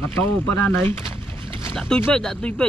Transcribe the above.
ម៉ូតូប៉ុណ្ណាណី ដាក់ទូចពេកដាក់ទូចពេក។